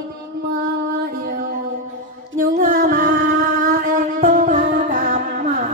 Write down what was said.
Mơ yêu nhưng mà em tôi cảm.